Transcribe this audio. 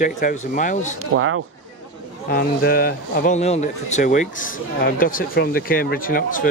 8,000 miles. Wow. And I've only owned it for 2 weeks. I got it from the Cambridge and Oxford.